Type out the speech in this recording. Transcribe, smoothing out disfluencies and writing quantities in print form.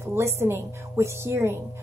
Listening, with hearing.